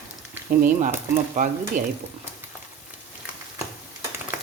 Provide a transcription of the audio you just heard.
ഈ മീൻ മറക്കുമ്പോൾ പകുതിയായി പോകും.